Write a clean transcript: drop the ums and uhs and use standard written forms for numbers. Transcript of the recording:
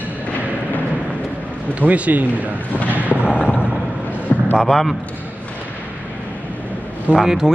동해시입니다. 빠밤.